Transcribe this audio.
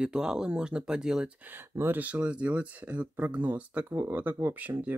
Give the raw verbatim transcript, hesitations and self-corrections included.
Ритуалы можно поделать, но решила сделать этот прогноз. Так, так в общем,